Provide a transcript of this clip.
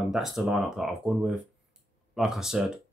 That's the lineup that I've gone with. Like I said,